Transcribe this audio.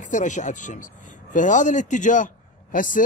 أكثر اشعه الشمس. فهذا الاتجاه هسه.